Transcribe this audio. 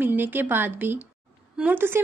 मिलने के बाद भी मुर्तसिम।